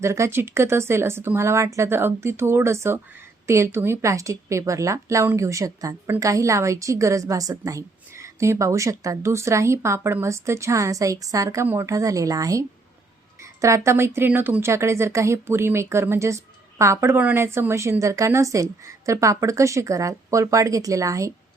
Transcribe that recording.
जर का चिटकत असेल असं तुम्हाला वाटलं तर अगदी थोडंसं तेल तुम्ही प्लास्टिक पेपरला लावून घेऊ शकता, पण काही लावायची गरज भासत नाही. तुम्ही पाहू शकता दुसराही पापड मस्त छान असा एकसारखा मोठा झालेला आहे. तर आता मैत्रिणींनो, तुमच्याकडे जर काही पुरी मेकर म्हणजेच पापड बनवण्याचं मशीन जर का नसेल तर पापड कसे कराल? पोलपाट घेतलेला आहे.